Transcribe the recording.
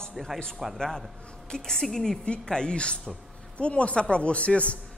De raiz quadrada. O que que significa isto? Vou mostrar para vocês.